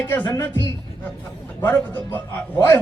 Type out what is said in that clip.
કે છે નથી, બરોબર હોય.